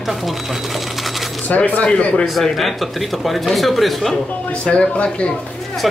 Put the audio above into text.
Conto, pai. Isso aí é pra quê? 2 quilos por isso aí, né? 70, 30, 40, não sei o preço, né? Isso aí é pra quê? Isso